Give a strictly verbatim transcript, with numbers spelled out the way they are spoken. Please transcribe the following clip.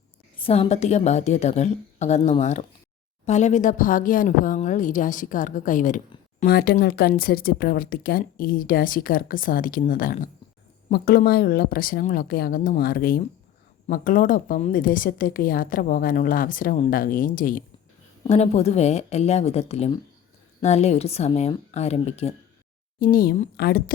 സാമ്പത്തിക ബാധ്യതകൾ അകന്നു മാറും. പലവിധ ഭാഗ്യാനുഭവങ്ങൾ ഈ രാശിക്കാർക്ക് കൈവരും. മാറ്റങ്ങൾക്കനുസരിച്ച് പ്രവർത്തിക്കാൻ ഈ രാശിക്കാർക്ക് സാധിക്കുന്നതാണ്. മക്കളുമായുള്ള പ്രശ്നങ്ങളൊക്കെ അകന്നു മാറുകയും മക്കളോടൊപ്പം വിദേശത്തേക്ക് യാത്ര പോകാനുള്ള അവസരം ഉണ്ടാകുകയും ചെയ്യും. അങ്ങനെ പൊതുവെ എല്ലാ വിധത്തിലും നല്ലൊരു സമയം ആരംഭിക്കും. ഇനിയും അടുത്ത.